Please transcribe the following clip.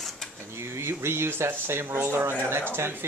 And you reuse that same roller on your next 10 feet.